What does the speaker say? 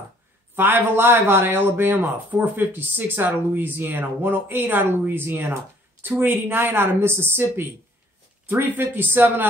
5 Alive out of Alabama, 456 out of Louisiana, 108 out of Louisiana, 289 out of Mississippi, 357 out